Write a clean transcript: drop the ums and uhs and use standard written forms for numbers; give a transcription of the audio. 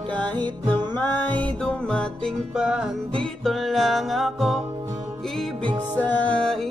Kahit na may dumating pa, andito lang ako. Ibig sa